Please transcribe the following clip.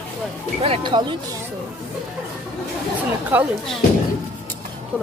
We're at a college, so it's in a college.